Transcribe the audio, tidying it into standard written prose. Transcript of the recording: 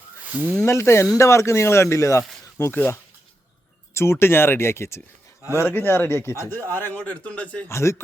ഇന്നലത്തെ എന്റെ വർക്ക് നിങ്ങൾ കണ്ടില്ലേതാ? നോക്കുക, ചൂട്ട് ഞാൻ റെഡിയാക്കി വെച്ച്, വിറക് ഞാൻ റെഡിയാക്കി വെച്ച്. അത് ആരങ്ങോട്ട് എടുത്തുണ്ടേ? അത്.